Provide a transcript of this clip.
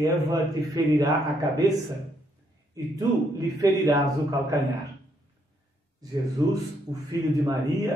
Eva te ferirá a cabeça e tu lhe ferirás o calcanhar. Jesus, o filho de Maria,